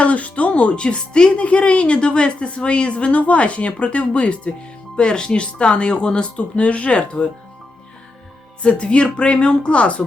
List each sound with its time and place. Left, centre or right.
0.0 s speech: left
8.6 s speech: left